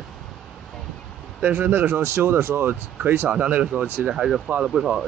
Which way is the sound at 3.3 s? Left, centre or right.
Right.